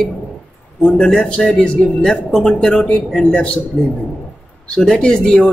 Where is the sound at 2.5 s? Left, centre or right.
Left.